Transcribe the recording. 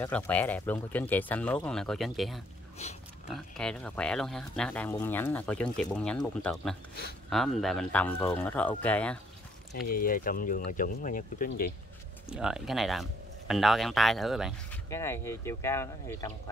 Rất là khỏe đẹp luôn cô chú anh chị, xanh mướt luôn nè cô chú anh chị ha. Đó, cây rất là khỏe luôn ha. Nó đang bung nhánh nè cô chú anh chị, bung nhánh bung tược nè. Đó, mình về mình tầm vườn rất là ok ha. Cái gì về trồng vườn là chuẩn rồi nha cô chú anh chị. Rồi cái này là mình đo găng tay thử các bạn. Cái này thì chiều cao nó thì tầm khoảng.